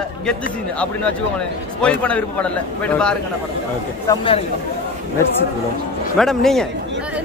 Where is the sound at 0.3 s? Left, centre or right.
Centre.